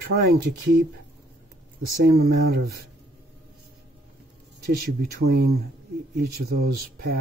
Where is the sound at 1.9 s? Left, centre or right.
Right.